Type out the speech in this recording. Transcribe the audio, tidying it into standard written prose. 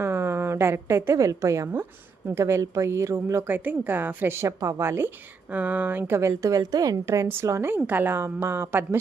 Direct అయితే వెళ్ళిపోయాము. ఇంకా వెళ్ళిపోయి రూమ్లోకి అయితే ఇంకా ఫ్రెష్ అప్ అవ్వాలి. ఇంకా వెళ్తూ వెళ్తూ ఎంట్రన్స్లోనే ఇంకా అలా మా పద్మ.